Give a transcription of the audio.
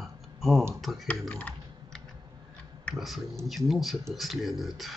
О, так я думал. Раз он не тянулся как следует.